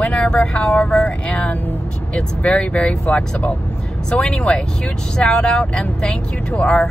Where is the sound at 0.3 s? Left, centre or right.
Centre.